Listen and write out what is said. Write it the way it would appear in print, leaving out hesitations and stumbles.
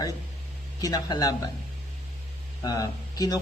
Kinakalaban.